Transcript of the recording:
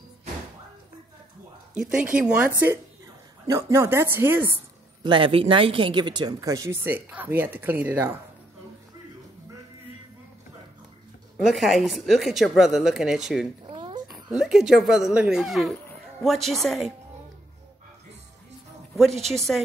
You think he wants it? No, no, that's his, Lavi. Now you can't give it to him because you're sick. We have to clean it off. Look how he's, look at your brother looking at you. Look at your brother looking at you. What you say? What did you say?